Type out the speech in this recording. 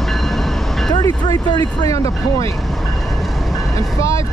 33.33 on the point. And 5.